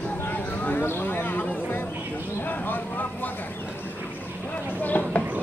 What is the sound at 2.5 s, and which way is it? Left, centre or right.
Vehicle, left.